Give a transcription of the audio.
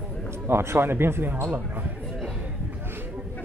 啊，吃完那冰淇淋好冷啊。